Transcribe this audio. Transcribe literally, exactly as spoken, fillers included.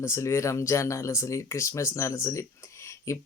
சொல்லி, ரம்ஜான்னாலும் சரி, கிறிஸ்மஸ்னாலும் சரி.